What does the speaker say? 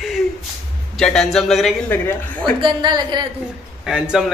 जट handsome लग रहा है कि नहीं लग रहा? बहुत गंदा लग रहा है तू। हैंडसम।